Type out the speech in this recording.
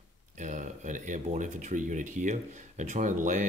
an airborne infantry unit here and try and